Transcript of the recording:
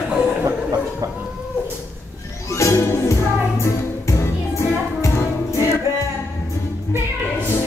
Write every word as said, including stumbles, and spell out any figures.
Strife is never ending. Peter Pan! Banished!